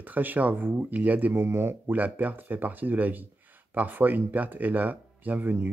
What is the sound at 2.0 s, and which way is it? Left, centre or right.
Speech, right.